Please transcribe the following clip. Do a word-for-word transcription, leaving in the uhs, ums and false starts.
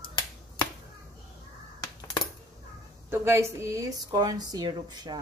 Ito guys is corn syrup siya.